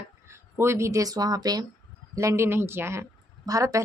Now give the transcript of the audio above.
कोई भी देश वहाँ पे लैंडिंग नहीं किया है। भारत पहला।